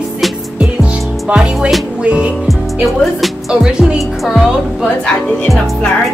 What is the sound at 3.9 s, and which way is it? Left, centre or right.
Speech, centre.